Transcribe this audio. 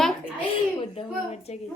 मुद्दाम मज्जा घेते.